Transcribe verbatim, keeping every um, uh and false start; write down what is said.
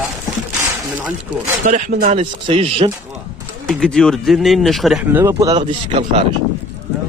من عندكم. خالي حملنا على سقسي الجن. قد يوردني إنش خالي حملنا ما بوضع غادي السكة الخارج.